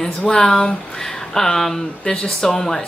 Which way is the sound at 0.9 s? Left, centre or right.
Centre.